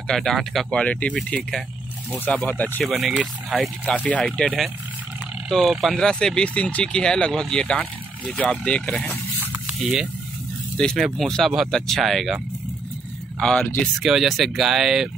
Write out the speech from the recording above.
का डांट का क्वालिटी भी ठीक है, भूसा बहुत अच्छी बनेगी, हाइट काफ़ी हाइटेड है। तो 15 से 20 इंची की है लगभग ये डांट, ये जो आप देख रहे हैं ये। तो इसमें भूसा बहुत अच्छा आएगा और जिसके वजह से गाय।